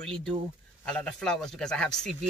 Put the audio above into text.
Really do a lot of flowers because I have severe.